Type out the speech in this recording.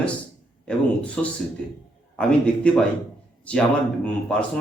এবং উৎসশ্রীতে আমি দেখতে পাই যে আমার পার্সোনাল।